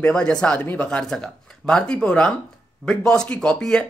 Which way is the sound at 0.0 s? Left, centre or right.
Centre.